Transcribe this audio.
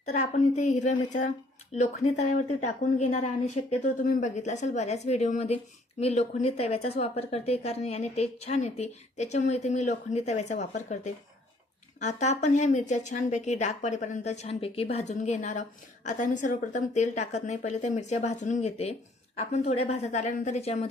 तर आपण इथे हिरव्या मिरच्या लोखंडी तव्यावरती टाकून घेणार आणि शक्यतो तुम्ही बघितलं असेल बऱ्याच व्हिडिओमध्ये मी लोखंडी तव्याचाच वापर करते, कारण याने टेस्ट छान येते, त्याच्यामुळे ते मी लोखंडी तव्याचा वापर करते. आता आपण ह्या मिरच्या छानपैकी डाग पडेपर्यंत छानपैकी भाजून घेणार आहोत. आता मी सर्वप्रथम तेल टाकत नाही, पहिले त्या मिरच्या भाजून घेते. आपण थोड्या भाजत आल्यानंतर याच्यामध्ये